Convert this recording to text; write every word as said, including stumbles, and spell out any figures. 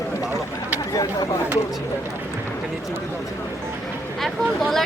এখন বলার।